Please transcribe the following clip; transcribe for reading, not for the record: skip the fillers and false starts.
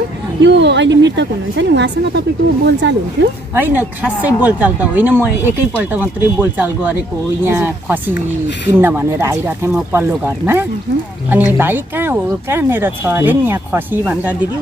यो अहिले मृतक हुनुहुन्छ नि, उहाँसँग तपाईँको बोलचाल हुन्थ्यो? होइन, खासै बोलचाल त होइन, म एकैपल्ट मात्रै बोलचाल गरेको हो। यहाँ खसी किन्न भनेर आइरहेको थिएँ म पल्लो घरमा। अनि भाइ कहाँ हो, कहाँनिर छ अरे नि यहाँ खसी भन्दा दिदी।